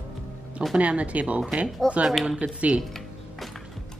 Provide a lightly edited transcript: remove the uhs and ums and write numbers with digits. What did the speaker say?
Open it on the table, okay? So everyone could see.